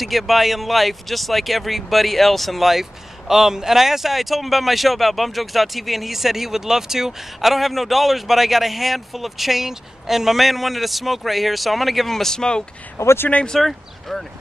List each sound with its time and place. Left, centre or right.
0.0 s speech: centre
12.9 s speech: left
13.6 s speech: centre